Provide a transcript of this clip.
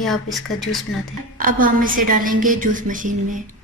आप इसका जूस बनाते हैं। अब हम इसे डालेंगे जूस मशीन में।